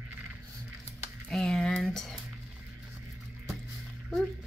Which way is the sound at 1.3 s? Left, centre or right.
Centre.